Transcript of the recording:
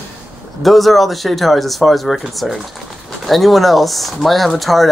Those are all the Shetards as far as we're concerned. Anyone else might have a tard